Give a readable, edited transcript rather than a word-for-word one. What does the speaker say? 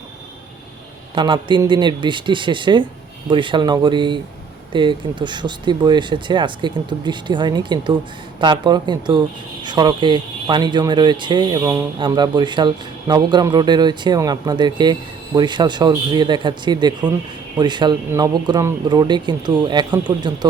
টানা 3 দিনের বৃষ্টি শেষে বরিশাল নগরীতে কিন্তু স্বস্তি বয়ে এসেছে। আজকে কিন্তু বৃষ্টি হয়নি, কিন্তু তারপরও কিন্তু সড়কে পানি জমে রয়েছে এবং আমরা বরিশাল নবগ্রাম রোডে রয়েছি এবং আপনাদেরকে বরিশাল শহর ঘুরিয়ে দেখাচ্ছি। দেখুন, বরিশাল নবগ্রাম রোডে কিন্তু এখন পর্যন্ত।